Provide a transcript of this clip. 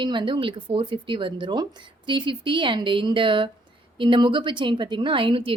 வந்து உங்களுக்கு 450 வந்துடும். 350. அண்ட் இந்த முகப்பு செயின் பார்த்தீங்கன்னா 500.